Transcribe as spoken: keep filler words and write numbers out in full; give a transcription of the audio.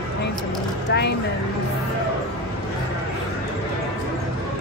I need some diamonds.